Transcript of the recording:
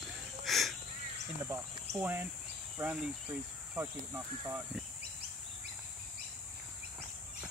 In the basket. Forehand, round these trees, try to keep it nice and tight.